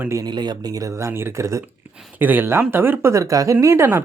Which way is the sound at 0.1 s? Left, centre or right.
Right.